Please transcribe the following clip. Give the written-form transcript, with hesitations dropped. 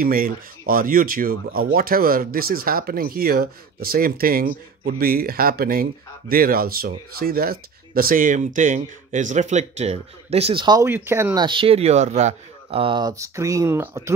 Gmail or YouTube or whatever. This is happening here. The same thing would be happening there also. See that? The same thing is reflected. This is how you can share your screen through.